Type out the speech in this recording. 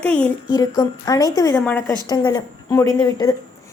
வாழ்க்கையில் இருக்கும் அனைத்து விதமான கஷ்டங்களும் முடிந்துவிட்டது.